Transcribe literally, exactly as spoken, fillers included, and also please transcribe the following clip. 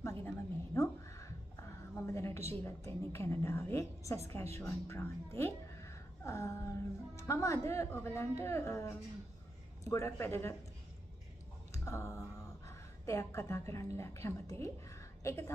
මගේ නම මේනු. මම දැනට ජීවත් වෙන්නේ කැනඩාවේ සැස්කැචුවන් ප්‍රාන්තේ. මම අද ඔයගලන්ට ගොඩක් වැදගත් දෙයක් කතා කරන්න කැමතියි. ඒක.